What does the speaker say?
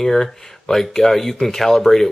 Here, like you can calibrate it.